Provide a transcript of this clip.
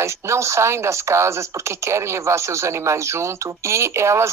não saem das casas porque querem levar seus animais junto e elas